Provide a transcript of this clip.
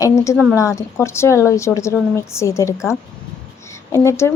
എന്നിട്ട് നമ്മൾ ആദ്യം കുറച്ച് വെള്ളം ഒഴിച്ച് കൊടുത്തിട്ട് ഒന്ന് മിക്സ് ചെയ്തെടുക്കാം. എന്നിട്ട്.